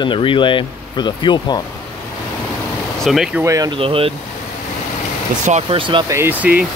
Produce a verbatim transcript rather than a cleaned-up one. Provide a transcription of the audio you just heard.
And the relay for the fuel pump. So make your way under the hood. Let's talk first about the A C.